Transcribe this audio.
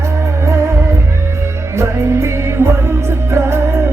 ไม่มีวันจะแปร